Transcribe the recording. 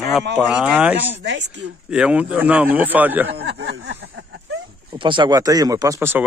Rapaz. Uns 10 quilos. É um. Não, não vou falar de. Vou passar água aí, amor. Passa.